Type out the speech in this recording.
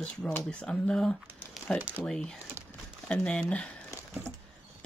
Just roll this under, hopefully, and then